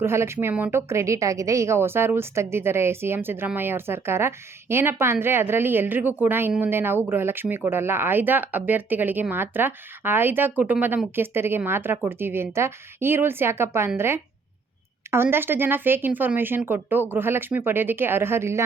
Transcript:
Gruhalakshmi amount credit ಆಗಿದೆ. ಈಗ ಹೊಸ ರೂಲ್ಸ್ ತೆಗೆದಿದ್ದಾರೆ ಸಿಎಂ ಸಿದ್ದರಾಮಯ್ಯ ಅವ್ರ ಸರ್ಕಾರ. ಏನಪ್ಪ ಅಂದರೆ, ಅದರಲ್ಲಿ ಎಲ್ರಿಗೂ ಕೂಡ ಇನ್ನು ಮುಂದೆ ನಾವು ಗೃಹಲಕ್ಷ್ಮಿ ಕೊಡಲ್ಲ, ಆಯ್ದ ಅಭ್ಯರ್ಥಿಗಳಿಗೆ ಮಾತ್ರ, ಆಯ್ದ ಕುಟುಂಬದ ಮುಖ್ಯಸ್ಥರಿಗೆ ಮಾತ್ರ ಕೊಡ್ತೀವಿ ಅಂತ. ಈ ರೂಲ್ಸ್ ಯಾಕಪ್ಪ ಅಂದರೆ, ಒಂದಷ್ಟು ಜನ ಫೇಕ್ ಇನ್ಫಾರ್ಮೇಷನ್ ಕೊಟ್ಟು ಗೃಹಲಕ್ಷ್ಮಿ ಪಡೆಯೋದಕ್ಕೆ ಅರ್ಹರಿಲ್ಲ.